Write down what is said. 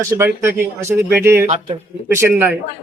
বাড়িতে থাকি আসলে বেডে পেশেন্ট নাই।